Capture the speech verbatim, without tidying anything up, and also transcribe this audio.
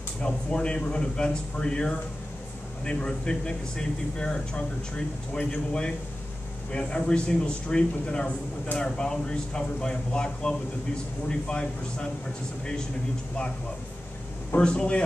We held four neighborhood events per year, a neighborhood picnic, a safety fair, a trunk or treat, a toy giveaway. We have every single street within our, within our boundaries covered by a block club with at least forty-five percent participation in each block club. Personally,